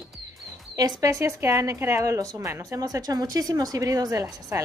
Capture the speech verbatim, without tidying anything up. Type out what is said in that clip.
Especies que han creado los humanos. Hemos hecho muchísimos híbridos de las azaleas.